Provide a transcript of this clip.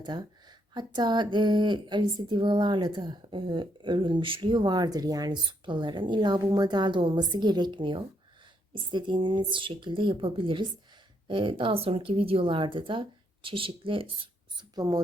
Da hatta Alize Diva'larla da örülmüşlüğü vardır yani suplaların. İlla bu modelde olması gerekmiyor. İstediğimiz şekilde yapabiliriz. Daha sonraki videolarda da çeşitli supla.